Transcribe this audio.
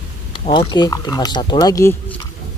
Oke, tinggal satu lagi.